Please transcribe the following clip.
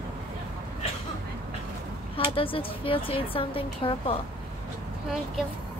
How does it feel to eat something purple?